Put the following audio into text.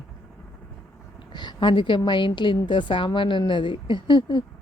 అందుకే మా ఇంట్లో ఇంత సామాను ఉన్నది.